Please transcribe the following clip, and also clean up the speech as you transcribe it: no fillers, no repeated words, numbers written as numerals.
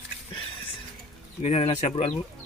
Ganyan na lang siya, bro Albo.